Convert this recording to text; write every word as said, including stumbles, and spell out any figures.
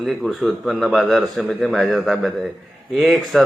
कृषी उत्पन्न बाजार समिती माझ्या ताब्यात आहे. एक.